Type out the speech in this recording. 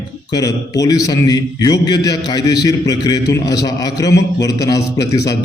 करत पोलिसांनी योग्य त्या कायदेशीर प्रक्रियेतून अशा आक्रमक वर्तनास प्रतिसाद.